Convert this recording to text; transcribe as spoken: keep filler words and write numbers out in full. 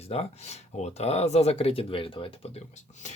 Да? От, а за закриті двері давайте подивимось.